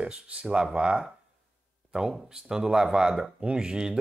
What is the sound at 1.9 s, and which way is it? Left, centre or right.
Speech, centre.